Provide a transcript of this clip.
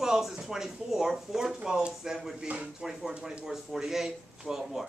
12s is 24. 4 12s then would be 24 and 24 is 48, 12 more.